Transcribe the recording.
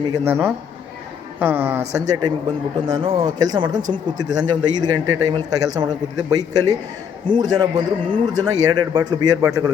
ಟೈಮಿಗೆ ನಾನು ಸಂಜೆ ಟೈಮಿಗೆ ಬಂದ್ಬಿಟ್ಟು ನಾನು ಕೆಲಸ ಮಾಡ್ಕೊಂಡು ಸುಮ್ಮ ಕೂತಿದ್ದೆ. ಸಂಜೆ ಒಂದು 5 ಗಂಟೆ ಟೈಮಲ್ಲಿ ಕೆಲಸ ಮಾಡ್ಕೊಂಡು ಕೂತಿದ್ದೆ. ಬೈಕಲ್ಲಿ 3 ಜನ ಬಂದರು. 3 ಜನ ಎರಡೆರಡು ಬಾಟ್ಲು ಬಿಯರ್ ಬಾಟ್ಲುಗಳು.